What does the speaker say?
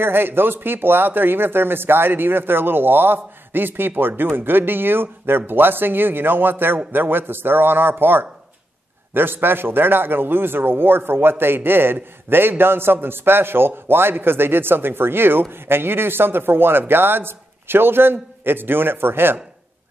Hey, those people out there, even if they're misguided, even if they're a little off, these people are doing good to you. They're blessing you. You know what? They're with us. They're on our part. They're special. They're not going to lose the reward for what they did. They've done something special. Why? Because they did something for you, and you do something for one of God's children, it's doing it for Him.